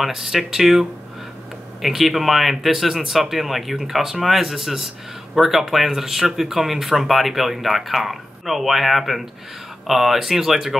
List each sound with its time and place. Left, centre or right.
0.0 s speech: centre